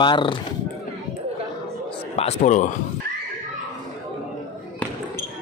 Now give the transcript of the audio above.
Pak Asporo.